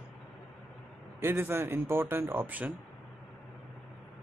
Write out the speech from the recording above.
It is an important option.